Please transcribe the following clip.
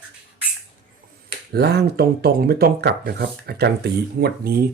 ล่างตรงๆไม่ต้องกลับนะครับ อาจารย์ตีงวดนี้